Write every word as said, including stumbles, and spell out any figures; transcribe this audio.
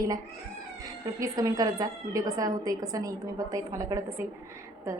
तर please comment करत जा, व्हिडिओ कसा होतोय, कसा नाही, तुम्ही बघताय, तुम्हाला कळत असेल तर.